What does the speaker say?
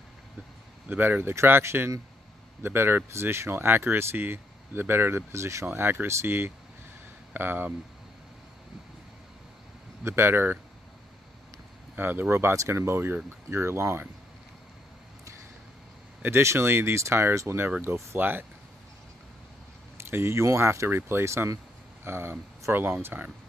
The better the traction, the better positional accuracy, the better the positional accuracy, the better the robot's going to mow your lawn. Additionally, these tires will never go flat. You won't have to replace them for a long time.